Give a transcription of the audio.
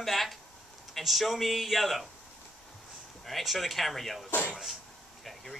Back and show me yellow. All right, show the camera yellow is what I meant. Okay, here we